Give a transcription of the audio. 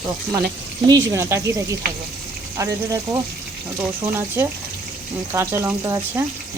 মানে মিশবে না, তাকিয়ে তাকিয়ে থাকবে। আর এতে দেখো রসুন আছে, কাঁচা লঙ্কা আছে।